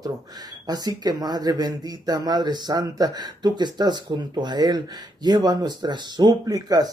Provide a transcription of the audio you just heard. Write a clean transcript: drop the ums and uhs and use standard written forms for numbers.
Así que, Madre bendita, Madre Santa, tú que estás junto a Él, lleva nuestras súplicas.